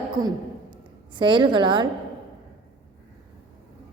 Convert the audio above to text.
செயல்களால்.